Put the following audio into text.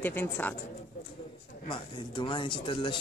Pensato? Ma il domani Città della